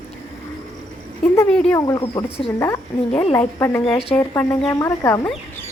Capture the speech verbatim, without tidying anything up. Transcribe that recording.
இந்த வீடியோ உங்களுக்கு பிடிச்சிருந்தா நீங்கள் லைக் பண்ணுங்கள், ஷேர் பண்ணுங்கள், மறக்காமல்.